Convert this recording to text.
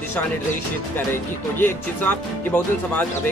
दिशा निर्देशित करेगी। तो ये एक चीज कि बहुजन समाज।